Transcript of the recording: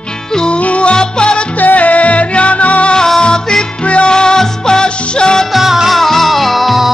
Tu appartieni a na fibbia sfasciata.